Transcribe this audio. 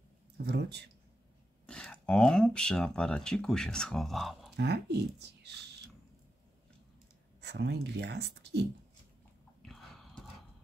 Wróć. O, przy aparaciku się schowało. A widzisz. Są i gwiazdki.